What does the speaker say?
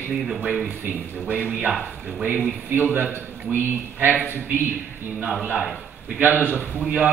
The way we think, the way we act, the way we feel that we have to be in our life, regardless of who we are.